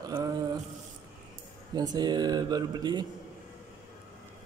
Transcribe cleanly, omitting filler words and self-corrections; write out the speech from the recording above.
Yang saya baru beli.